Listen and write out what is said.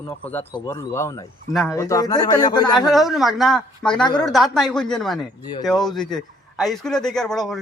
কুনু খোঁজাত খবর লওয়াও নাই। না, ও তো আপনারে ভাইয়া কইলাম। আসলে মাগনা, মাগনা গরুর দাঁত নাই কইন যেন মানে। জি, জি। তেও দিতে। আর স্কুলে দেখি আর বড়।